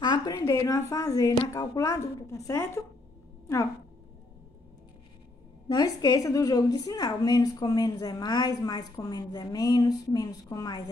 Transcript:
Aprenderam a fazer na calculadora, tá certo? Ó. Não esqueça do jogo de sinal. Menos com menos é mais, mais com menos é menos, menos com mais.